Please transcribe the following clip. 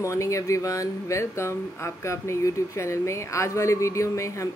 Morning everyone, welcome आपका अपने YouTube channel में। आज वाले वीडियो में हम